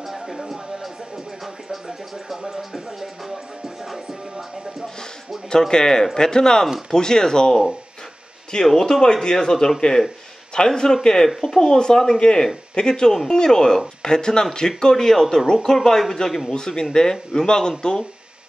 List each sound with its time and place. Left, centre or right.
0.0 s a sound: centre
5.7 s a man's voice: left
8.6 s a man's voice: centre
15.0 s speech: centre
16.5 s a man's voice: left